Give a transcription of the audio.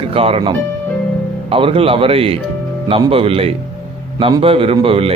காரணம் அவர்கள் அவரை நம்பவில்லை, நம்ப விரும்பவில்லை.